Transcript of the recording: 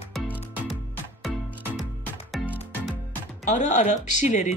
Ara ara pişileri